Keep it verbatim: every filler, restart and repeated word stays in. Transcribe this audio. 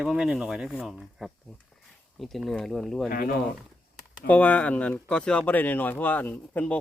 บ่แม่นน้อยๆเด้อพี่น้อง ครับ มีแต่เนื้อล้วนๆพี่น้อง เพราะว่าอันนั้นก็สิว่าบ่ได้น้อยๆเพราะว่าอันเพิ่นบ่